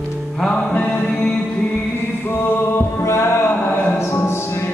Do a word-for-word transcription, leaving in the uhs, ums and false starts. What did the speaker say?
How many people rise and say?